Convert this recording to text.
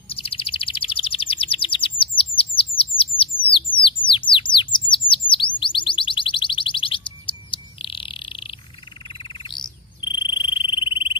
(no speech)